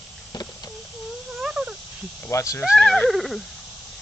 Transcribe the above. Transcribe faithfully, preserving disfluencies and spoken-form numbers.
Watch this, Eric.